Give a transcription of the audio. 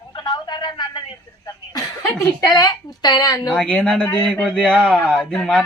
ఇంకా నవ్వుతారా, నన్ను తిడుతున్నారు మీరు. తిట్టలే, ఉత్తనే అన్ను. నాకేందంటే దీనికి కొద్దిగా దీన్ని.